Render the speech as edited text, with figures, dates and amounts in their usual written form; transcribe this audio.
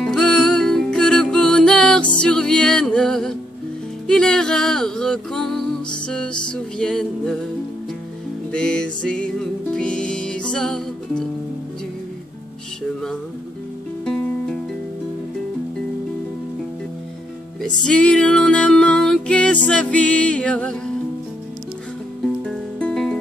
Peu que le bonheur survienne, il est rare qu'on se souvienne des épisodes du chemin. Mais si l'on a manqué sa vie,